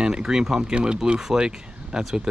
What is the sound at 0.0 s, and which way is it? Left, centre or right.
Speech, centre.